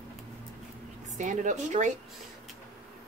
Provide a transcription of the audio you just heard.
Stand it up straight.